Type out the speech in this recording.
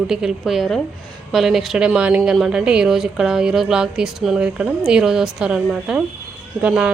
డ్యూటీకి వెళ్ళిపోయారు. మళ్ళీ next day morning అనమాట. అంటే ఈరోజు ఇక్కడ ఈరోజు బ్లాగ్ తీస్తున్నాను కదా, ఇక్కడ ఈరోజు వస్తారనమాట. ఇంకా నా.